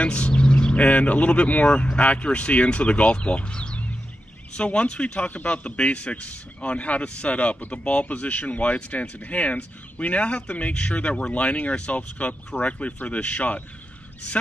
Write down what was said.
And a little bit more accuracy into the golf ball. So once we talk about the basics on how to set up with the ball position, wide stance, and hands, we now have to make sure that we're lining ourselves up correctly for this shot.